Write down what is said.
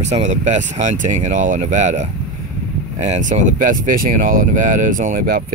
Some of the best hunting in all of Nevada. And some of the best fishing in all of Nevada is only about